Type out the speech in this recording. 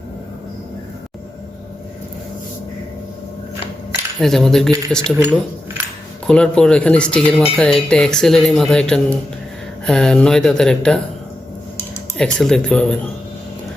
এই যে আমাদের গিয়ার কেসটা খুললো। খোলার পর এখানে স্টিকের মাথায় একটা এক্সেলের এই মাথায় একটা 9 দাঁতের একটা এক্সেল দেখতে পাবেন।